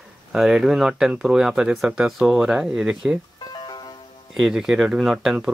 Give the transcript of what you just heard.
Redmi Note 10 Pro यहाँ पे देख सकते हैं शो हो रहा है। ये देखिए Redmi Note 10 Pro।